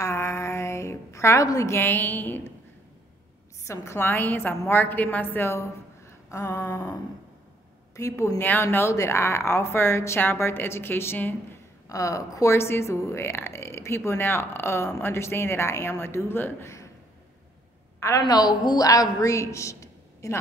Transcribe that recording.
I probably gained some clients. I marketed myself. People now know that I offer childbirth education courses. People now understand that I am a doula. I don't know who I've reached in an